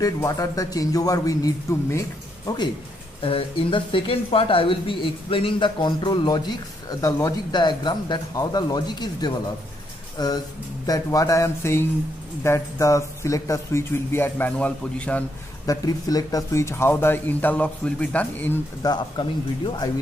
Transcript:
What are the changeover we need to make. Okay, in the second part I will be explaining the control logics, the logic diagram, that how the logic is developed. That what I am saying, that the selector switch will be at manual position, the trip selector switch, how the interlocks will be done. In the upcoming video I will